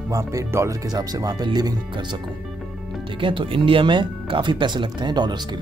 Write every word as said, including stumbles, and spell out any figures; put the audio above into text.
वहाँ पे डॉलर के हिसाब से वहाँ पे लिविंग कर सकूँ। ठीक है, तो इंडिया में काफ़ी पैसे लगते हैं डॉलर्स के लिए।